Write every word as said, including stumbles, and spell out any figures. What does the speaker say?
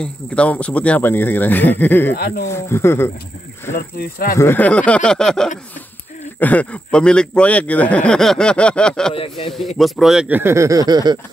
Kita sebutnya apa nih kira-kira? Anu, Lord Yusran. Pemilik proyek gitu. Proyeknya ini. Bos proyek.